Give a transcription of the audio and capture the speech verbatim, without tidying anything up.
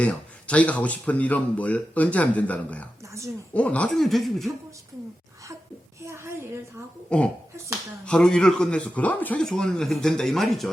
자기가 하고 싶은 일은 뭘 언제 하면 된다는 거야? 나중에. 어, 나중에 되지, 그지? 하고 싶은 하, 해야 할 일을 다 하고 어. 할 수 있다는. 하루 일을 끝내서 그 다음에 자기가 좋아하는 일 해도 된다 이 말이죠.